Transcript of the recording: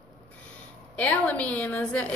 Ela, meninas,